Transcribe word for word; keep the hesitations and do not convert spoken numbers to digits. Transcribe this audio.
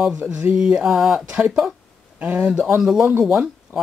Of the uh, taper, and on the longer one,